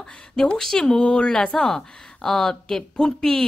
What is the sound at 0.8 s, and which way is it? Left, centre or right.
A woman's voice, left.